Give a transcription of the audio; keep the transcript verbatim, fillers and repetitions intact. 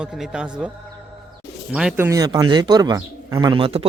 নিতে আসবো। মাই, তুমি পাঞ্জাবি পরবা আমার মতো?